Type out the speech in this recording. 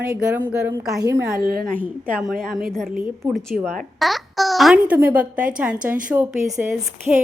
आणि गरम गरम काही मिळालेलं नाही, त्यामुळे आम्ही धरली पुढची वाट. आणि तुम्ही बघताय छान छान शो पीसेस.